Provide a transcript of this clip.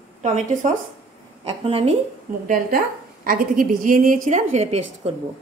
Tomato sauce. এখন আমি মুগ ডালটা আগে থেকে ভিজিয়ে নিয়েছিলাম, সেটা পেস্ট করব।